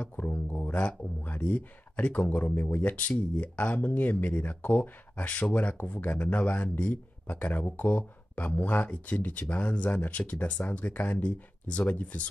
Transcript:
Kurongora umuhari, ariko ngo Romeo yaciye amwemerera ko ashobora kuvugana n'abandi bakaraba uko bamuha ikindi kibanza naco kidasanzwe kandi kizoba gifise.